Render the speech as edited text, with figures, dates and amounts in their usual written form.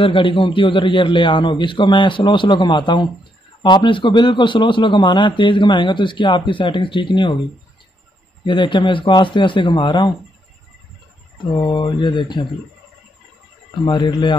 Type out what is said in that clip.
घड़ी घूमती है उधर ये रिले ऑन होगी। इसको मैं स्लो स्लो घुमाता हूँ, आपने इसको बिल्कुल स्लो स्लो घुमाना है, तेज़ घुमाएंगे तो इसकी आपकी सेटिंग्स ठीक नहीं होगी। ये देखें मैं इसको आस्ते आस्ते घुमा रहा हूँ, तो ये देखें अभी हमारी रिले।